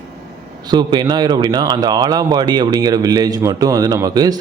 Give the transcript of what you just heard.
so இப்போ என்ன ஆயிரும் அப்படின்னா அந்த ஆலாம்பாடி அப்படிங்கிற வில்லேஜ் மட்டும் வந்து நமக்கு